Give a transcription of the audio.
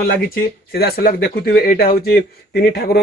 ଲାଗିଛି। ସିଧାସଳଖ ଦେଖୁଥିବେ, ଏଇଟା ହଉଛି ତିନି ଠାକୁର।